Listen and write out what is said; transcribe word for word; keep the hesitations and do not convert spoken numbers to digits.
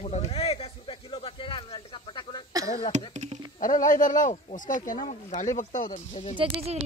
अरे ला, अरे ला, इधर लाओ। उसका क्या नाम, गाली बकता उधर। जा जा।